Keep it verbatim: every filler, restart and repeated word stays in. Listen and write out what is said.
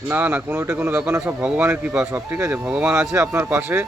না না, কোনো ওটা কোনো ব্যাপার না, সব ভগবানের কৃপা সব, ঠিক আছে? ভগবান আছে আপনার পাশে।